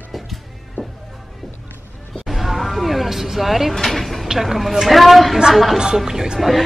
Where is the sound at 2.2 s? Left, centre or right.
Centre.